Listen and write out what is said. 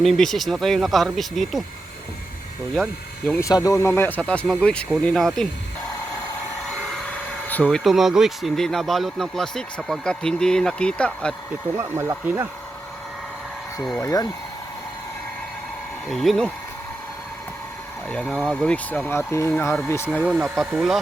Maraming beses na tayo nakaharvest dito. So yan, yung isa doon mamaya sa taas mga gawiks, kunin natin. So ito mga gawiks, hindi nabalot ng plastic sapagkat hindi nakita at ito nga malaki na. So ayan. Eh yun oh. Ayan na mga gawiks ang ating na-harvest ngayon na patula.